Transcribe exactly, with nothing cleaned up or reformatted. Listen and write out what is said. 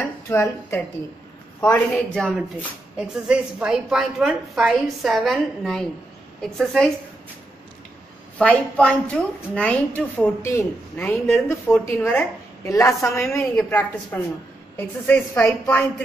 Twelve thirteen. Coordinate geometry. Exercise five point one, five, seven, nine. Exercise five point two, nine to fourteen. நைன்லேருந்து fourteen வரை எல்லா சமயமே நீங்கள் practice பண்ணணும். Exercise five point.